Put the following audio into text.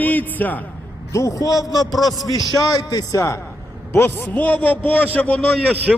Моліться, духовно просвіщайтеся, бо Слово Боже, воно є живе.